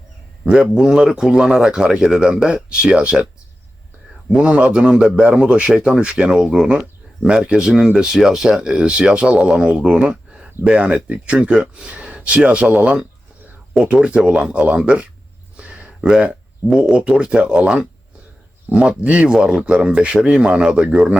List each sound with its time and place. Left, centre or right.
0.4 s speech: centre
4.3 s speech: centre